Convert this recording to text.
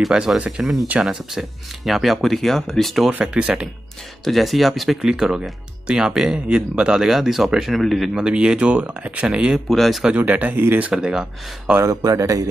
Device वाले section में नीचे आना सबसे, यहाँ पे आपको दिखेगा restore factory setting. तो जैसे ही आप इस पर क्लिक करोगे तो यहाँ पे ये बता देगा this operation will delete, मतलब ये जो एक्शन है ये पूरा इसका जो डाटा है इरेज कर देगा। और अगर पूरा डाटा।